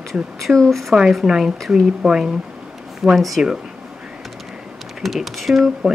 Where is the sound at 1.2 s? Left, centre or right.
Centre.